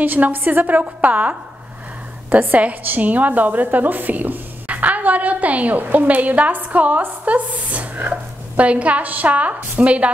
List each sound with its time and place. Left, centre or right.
0.0 s a woman's voice: right
2.5 s a woman's voice: right